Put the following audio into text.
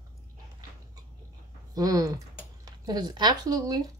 This is absolutely